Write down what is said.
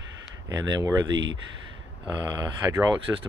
And then where the hydraulic system